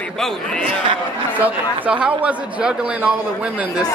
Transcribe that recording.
So how was it juggling all the women this